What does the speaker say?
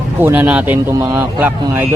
Una natin itong mga clock, mga idol.